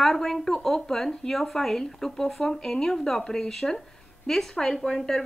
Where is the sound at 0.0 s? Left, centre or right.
Centre.